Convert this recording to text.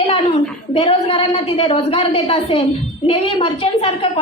आणून बेरोजगारांना तिथे रोजगार देत असेल, नेव्ही मर्चंटसारखं.